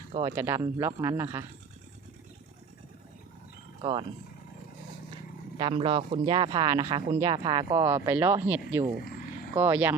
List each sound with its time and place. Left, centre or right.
0.1 s speech: centre
3.8 s speech: centre
5.5 s speech: centre